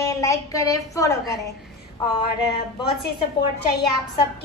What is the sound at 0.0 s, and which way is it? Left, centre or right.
A woman's voice, centre.